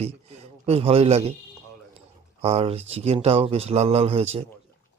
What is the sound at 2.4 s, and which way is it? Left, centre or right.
Speech, centre.